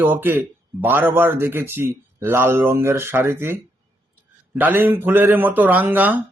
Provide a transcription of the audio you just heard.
ওকে বারবার দেখেছি লাল রঙের শাড়িতে, ডালিম ফুলের মতো রাঙ্গা।